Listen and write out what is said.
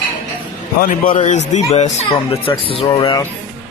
Honey butter is the best from the Texas Roadhouse.